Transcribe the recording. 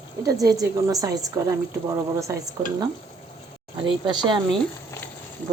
এটা যে যে কোনো সাইজ করে, আমি একটু বড় বড় সাইজ করলাম। আর এই পাশে আমি